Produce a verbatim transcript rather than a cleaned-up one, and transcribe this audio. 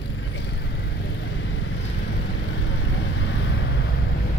(no speech)